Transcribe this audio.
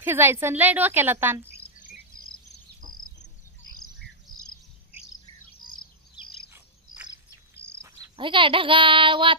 फिजायचं लय डोक्याला ताण. हे काय ढगाळ.